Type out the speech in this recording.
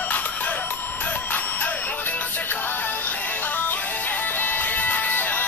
모든 것을 걸어내.